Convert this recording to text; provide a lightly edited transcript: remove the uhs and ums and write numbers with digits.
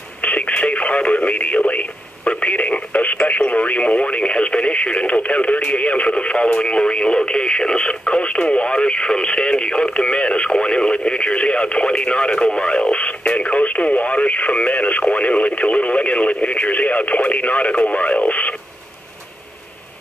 Seek safe harbor immediately. Repeating, a special marine warning has been issued until 10:30 a.m. for the following marine locations. Coastal waters from Sandy Hook to Manasquan Inlet, New Jersey out 20 nautical miles, and coastal waters from Manasquan Inlet to Little Egg Inlet, New Jersey out 20 nautical miles.